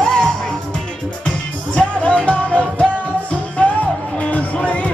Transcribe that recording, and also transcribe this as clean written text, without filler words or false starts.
Down about 1,000 lovers.